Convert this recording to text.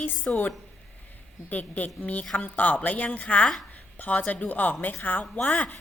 สุด เด็กๆมีคำตอบแล้วยังคะ พอจะดูออกไหมคะว่า